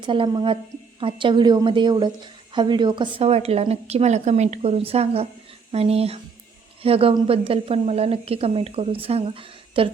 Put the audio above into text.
चला मग आजच्या व्हिडिओमध्ये एवढंच. हा व्हिडिओ कसा वाटला नक्की मला कमेंट करून सांगा आणि ह्या गाऊनबद्दल पण मला नक्की कमेंट करून सांगा. तर.